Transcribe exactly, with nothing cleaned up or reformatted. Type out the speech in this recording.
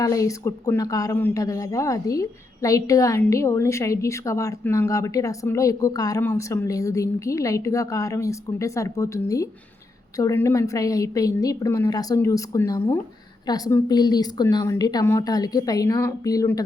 వేసి కుట్టుకున్న కారం ఉంటుంది కదా, అది లైట్గా అండి. ఓన్లీ సైడ్ డిష్గా వాడుతున్నాం కాబట్టి రసంలో ఎక్కువ కారం అవసరం లేదు. దీనికి లైట్గా కారం వేసుకుంటే సరిపోతుంది. చూడండి, మన ఫ్రై అయిపోయింది. ఇప్పుడు మనం రసం చూసుకుందాము. రసం పీల్ తీసుకుందామండి. టమోటాలకి పైన పీల్ ఉంటుంది.